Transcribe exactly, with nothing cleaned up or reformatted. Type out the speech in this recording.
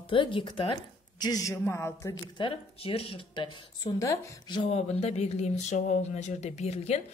Гектар, жүз жиырма алты гектар жер жыртты. Сонда жауабында белгілейміз. Жауабы мына жерде берілген.